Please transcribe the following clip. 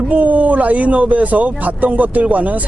볼보 라인업에서 봤던 것들과는